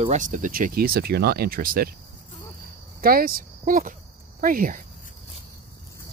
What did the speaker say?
The rest of the chickies if you're not interested. Guys, well look, right here.